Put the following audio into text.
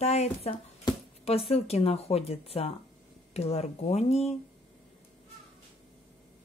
В посылке находятся пеларгонии.